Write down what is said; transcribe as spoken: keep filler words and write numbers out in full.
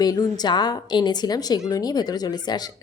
Balloon যা এনেছিলাম সেগুলো নিয়ে ভেতরে চলে এসেছি। আর।